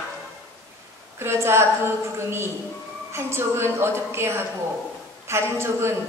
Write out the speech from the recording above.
그러자 그 구름이 한쪽은 어둡게 하고 다른 쪽은